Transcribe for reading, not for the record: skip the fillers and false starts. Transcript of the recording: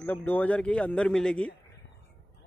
मतलब 2000 के अंदर मिलेगी।